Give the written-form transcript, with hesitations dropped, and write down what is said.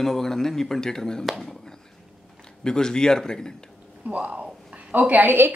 बघणार नाही, मी पण थिएटरमध्ये जाऊन सिनेमा बघणार नाही, because we are pregnant. Wow, okay. आणि एक.